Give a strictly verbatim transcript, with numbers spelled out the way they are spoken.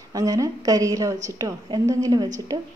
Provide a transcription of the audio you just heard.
അങ്ങനെ കരിയില വെച്ചിട്ടോ എന്തെങ്കിലും വെച്ചിട്ട്.